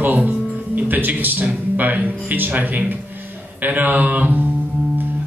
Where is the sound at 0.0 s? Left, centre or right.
Right.